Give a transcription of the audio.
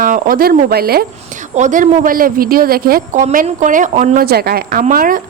ওদের মোবাইলে ভিডিও দেখে কমেন্ট করে অন্য জায়গায়। আমার।